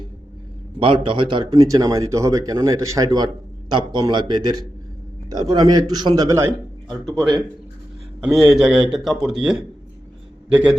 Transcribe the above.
বাল্বটা হয়তো আর একটু নিচে নামায় দিতে হবে, কেননা এটা 60 ওয়াট, তাপ কম লাগবে এদের। তারপর আমি একটু সন্ধ্যাবেলায় আর একটু পরে আমি এই জায়গায় একটা কাপড় দিয়ে ঢেকে।